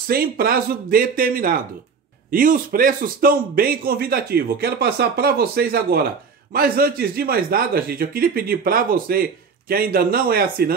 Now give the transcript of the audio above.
Sem prazo determinado. E os preços estão bem convidativos. Quero passar para vocês agora. Mas antes de mais nada, gente, eu queria pedir para você que ainda não é assinante,